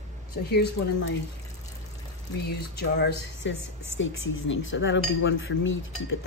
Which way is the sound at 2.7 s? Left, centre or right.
Left.